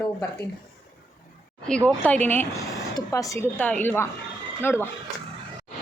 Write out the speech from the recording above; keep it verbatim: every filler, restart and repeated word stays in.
ಬರ್ತೀನಿ. ಈಗ ಹೋಗ್ತಾ ಇದ್ದೀನಿ, ತುಪ್ಪ ಸಿಗುತ್ತಾ ಇಲ್ವಾ ನೋಡುವ.